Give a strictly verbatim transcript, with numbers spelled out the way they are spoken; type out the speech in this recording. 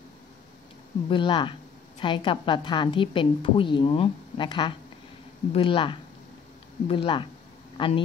Была ใช้กับประธานที่เป็นผู้หญิงนะคะ Была Была อันนี้